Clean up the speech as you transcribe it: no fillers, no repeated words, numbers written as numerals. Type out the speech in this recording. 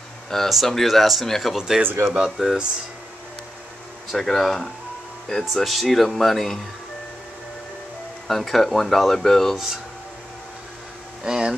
Somebody was asking me a couple days ago about this. Check it out. It's a sheet of money. Uncut $1 bills. And